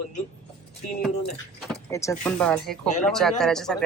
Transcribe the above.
3 युरोला. याच्यात पण बघा, हे खोपडीच्या आकाराच्या सगळ्या.